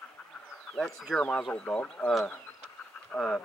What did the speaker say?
That's Jeremiah's old dog.